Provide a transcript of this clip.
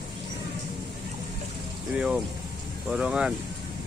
Ini Om, borongan.